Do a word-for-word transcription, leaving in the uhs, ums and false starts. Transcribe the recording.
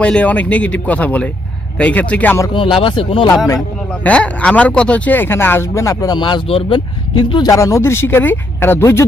পাইলে অনেক নেগেটিভ কথা বলে, তাই এই ক্ষেত্রে কি আমার কোনো লাভ আছে? কোনো লাভ নাই। হ্যাঁ, আমার কথা হচ্ছে এখানে আসবেন আপনারা, মাছ ধরবেন, কিন্তু যারা নদীর শিকারী এরা ধৈর্য।